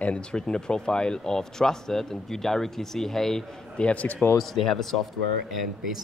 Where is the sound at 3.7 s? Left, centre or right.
Left.